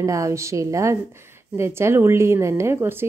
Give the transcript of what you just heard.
ആവശ്യമില്ല. എന്താ വെച്ചാൽ ഉള്ളിയിൽ നിന്ന് തന്നെ കുറച്ച്.